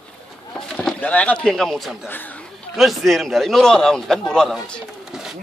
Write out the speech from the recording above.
Mdara, yakapenga mota mdara. Inozviziva here mdara? Inorova round, ngatimborova round.